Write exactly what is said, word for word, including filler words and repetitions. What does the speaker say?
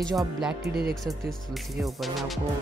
जो आप ब्लैक कीड़े देख सकते हैं इस तुलसी के ऊपर, मैं आपको।